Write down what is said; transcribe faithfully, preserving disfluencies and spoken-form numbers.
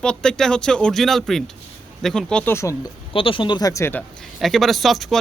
প্রত্যেকটাই হচ্ছে original print. দেখুন কত সুন্দর, কত সুন্দর থাকছে এটা, একেবারে সফট।